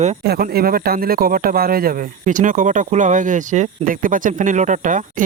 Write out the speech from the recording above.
এখন এইভাবে টান দিলে কভারটা বার হয়ে যাবে। পিছনের কভারটা খোলা হয়ে গেছে, দেখতে পাচ্ছেন ফ্যানের লোটারটা।